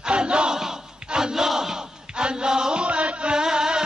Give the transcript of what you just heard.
الله الله الله اکبر.